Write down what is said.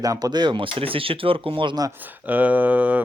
Йдемо подивимось. 34-ку можна.